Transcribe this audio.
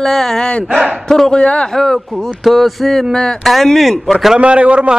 Lahayn turuqyaaxoo ku toosime. Aamiin. War kalamaanay war ma.